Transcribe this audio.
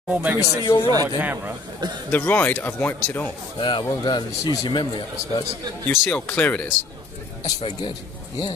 Can we see your ride then? Camera. The ride, I've wiped it off. Ah, well done. It's used your memory up, I suppose. You see how clear it is. That's very good. Yeah.